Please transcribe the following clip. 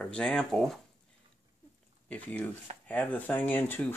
For example, if you have the thing in too